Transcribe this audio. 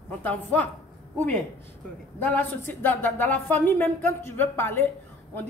On t'envoie. Ou bien, dans la famille même, quand tu veux parler, on dit.